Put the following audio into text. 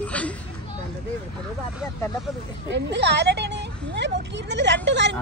എന്ത് കാലടയാണ് ഇങ്ങനെ പൊക്കിയിരുന്നില്ല രണ്ട് കാലം.